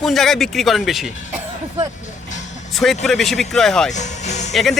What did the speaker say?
কোন জায়গায় বিক্রি করেন বেশি? সৈয়দপুরে বেশি বিক্রয় হয়। এখান।